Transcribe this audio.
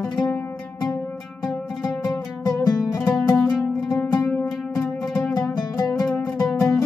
(no speech)